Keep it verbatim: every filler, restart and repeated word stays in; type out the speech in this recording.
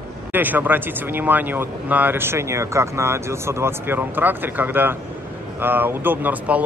Еще обратите внимание вот на решение, как на девятьсот двадцать первом тракторе, когда э, удобно расположен.